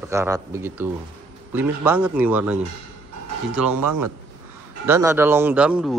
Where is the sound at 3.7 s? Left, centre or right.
Right.